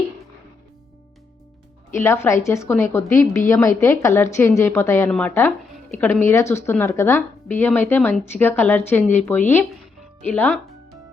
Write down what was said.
ఇలా ఫ్రై చేసుకునే కొద్దీ బియ్యం అయితే కలర్ చేంజ్ అయిపోతాయి అన్నమాట. ఇక్కడ మీరే చూస్తున్నారు కదా, బియ్యం అయితే మంచిగా కలర్ చేంజ్ అయిపోయి ఇలా.